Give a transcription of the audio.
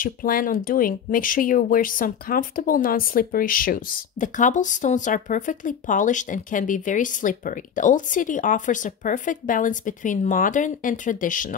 You plan on doing, make sure you wear some comfortable non-slippery shoes. The cobblestones are perfectly polished and can be very slippery. The old city offers a perfect balance between modern and traditional.